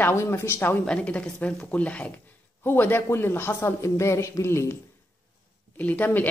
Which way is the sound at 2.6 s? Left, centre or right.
Left.